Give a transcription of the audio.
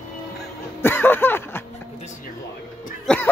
Put this in your vlog.